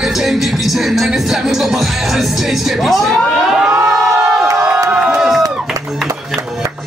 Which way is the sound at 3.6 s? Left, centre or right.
Right.